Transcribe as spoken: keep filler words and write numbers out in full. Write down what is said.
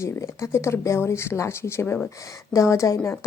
তাকে তো আর বেওয়ারিশ লাশ হিসেবে দেওয়া যায় না।